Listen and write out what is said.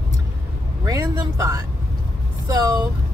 Random thought. So